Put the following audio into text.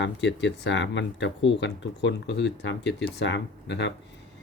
3773 มันจับคู่กันทุกคนก็คือ 3773 นะครับ